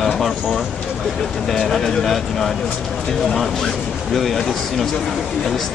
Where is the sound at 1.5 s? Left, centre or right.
Centre.